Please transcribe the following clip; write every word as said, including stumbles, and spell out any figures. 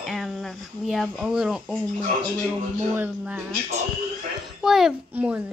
And we have a little, only a little more than that. Well, I have more than.